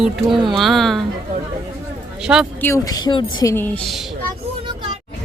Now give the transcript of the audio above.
মা, সব cute cute জিনিস।